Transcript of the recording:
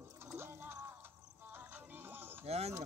ఏమైంది?